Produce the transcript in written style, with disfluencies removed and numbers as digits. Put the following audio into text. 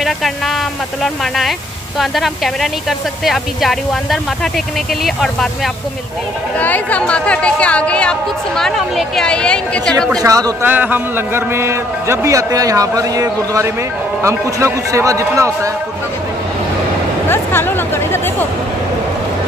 Camera करना मतलब मना है, तो अंदर हम कैमरा नहीं कर सकते। अभी जा रही हूँ अंदर माथा टेकने के लिए और बाद में आपको मिलती हूँ। गाइस हम माथा टेक के आ गए, आप कुछ सामान हम लेके आए हैं इनके तरफ। ये प्रसाद होता है, हम लंगर में जब भी आते हैं यहाँ पर ये गुरुद्वारे में हम कुछ ना कुछ सेवा जितना होता है कुछ ना कुछ। बस खा लो लंगर। इधर देखो।